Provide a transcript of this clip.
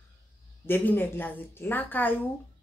Depi nèg la ret lakay ou.